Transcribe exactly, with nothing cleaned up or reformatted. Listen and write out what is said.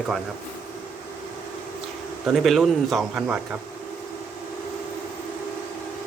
ก่อนครับ ตัวนี้เป็นรุ่น สองพัน วัตต์ครับ